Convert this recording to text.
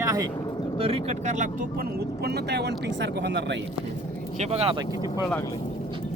आहे, फक्त रिकट करायला लागतो, पण उत्पन्न तैवान पिंक सारखं होणार नाही. हे बघा ना आता किती फळ लागले.